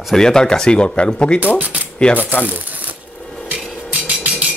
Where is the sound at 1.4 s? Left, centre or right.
Right.